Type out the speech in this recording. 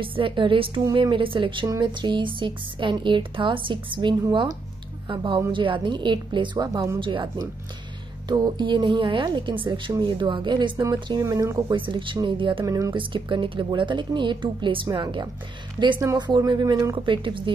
Race 2 में मेरे selection में 3, 6 एंड 8 था, 6 विन हुआ, भाव मुझे याद नहीं, 8 प्लेस हुआ, भाव मुझे याद नहीं, तो ये नहीं आया, लेकिन सिलेक्शन में ये 2 आ गया। रेस नंबर 3 में मैंने उनको कोई सिलेक्शन नहीं दिया था, मैंने उनको स्किप करने के लिए बोला था, लेकिन ये 2 प्लेस में आ गया। रेस नंबर 4 में भी मैंने उनको पेड टिप्स दिए।